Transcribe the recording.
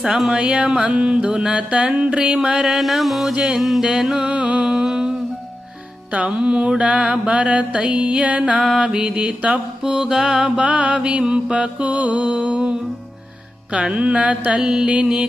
సమయమందున తండ్రి మరణము చెందెను. తమ్ముడా భరతయ్య, నా విధి తప్పుగా భావింపకు. కన్న తల్లిని.